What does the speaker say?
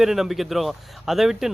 நம்பிக்கை துரோகம். அதை விட்டு.